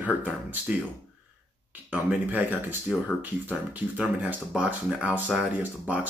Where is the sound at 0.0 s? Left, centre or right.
Right.